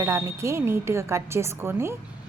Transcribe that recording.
నీట్గా కట్ చేసుకొని.